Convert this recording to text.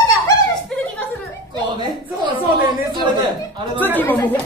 知ってる気がする。こうね。そうだよね、そうだよ。あれさっきももう。